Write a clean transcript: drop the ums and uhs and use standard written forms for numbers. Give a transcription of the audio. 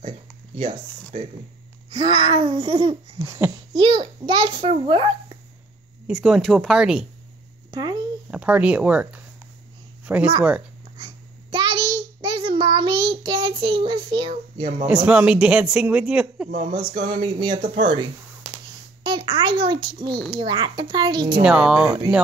Yes, baby. That's for work? He's going to a party. Party? A party at work. For his work. Daddy, there's a mommy dancing with you. Yeah, Mama. Is mommy dancing with you? Mama's going to meet me at the party. And I'm going to meet you at the party. No, baby. No.